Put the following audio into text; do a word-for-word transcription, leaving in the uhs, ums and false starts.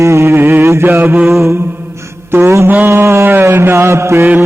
ফিরে যাব তোমায় না পেলে।